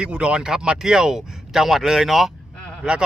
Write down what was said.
ที่อุดรครับมาเที่ยวจังหวัดเลยเนาะ แล้วก็